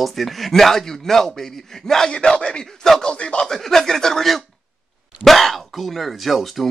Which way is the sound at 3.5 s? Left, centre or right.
Centre.